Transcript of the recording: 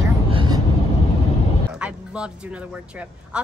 I'd love to do another work trip. I'll